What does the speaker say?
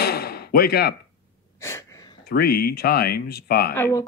Wake up. 3 times 5. I woke